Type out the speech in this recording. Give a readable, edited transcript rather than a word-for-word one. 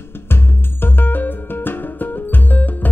(no speech)